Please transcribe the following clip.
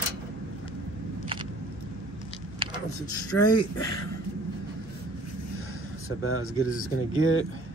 Once it's straight, it's about as good as it's gonna get.